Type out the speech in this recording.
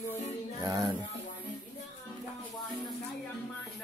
Yan.